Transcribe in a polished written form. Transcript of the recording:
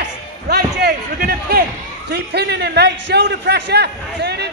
Right, James, we're going to pin. Keep pinning him, mate. Shoulder pressure. Turn.